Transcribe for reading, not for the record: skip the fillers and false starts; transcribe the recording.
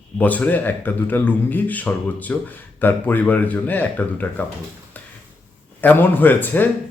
বছরে একটা দুটা লুঙ্গি সর্বোচ্চ, তার পরিবারের জন্য একটা দুটা কাপড়। এমন হয়েছে।